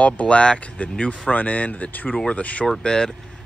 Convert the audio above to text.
All black, the new front end, the two-door, the short bed.